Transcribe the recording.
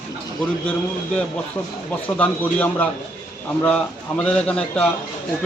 গরিবদের মধ্যে বস্ত্রদান করি আমরা। আমাদের এখানে একটা।